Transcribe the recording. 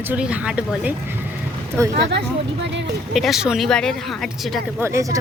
চুরির হাট বলে। তো এই দেখো, এটা শনিবারের হাট যেটাকে বলে, যেটা।